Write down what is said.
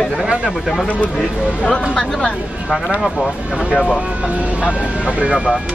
Jenengan nyambut damel teng pundi? Kula teng Tangerang. Tangerang apa? Nyambut apa? Teng pabrik. Pabrik apa?